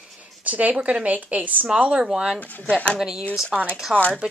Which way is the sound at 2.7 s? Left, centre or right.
Left.